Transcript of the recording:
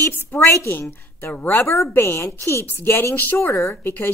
Keeps breaking. The rubber band keeps getting shorter because